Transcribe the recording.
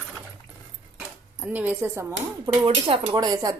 అన్నీ వేసేసాము. ఇప్పుడు ఒట్టి చేపలు కూడా వేసేద్దాం.